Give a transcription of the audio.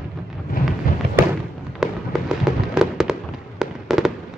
(no speech)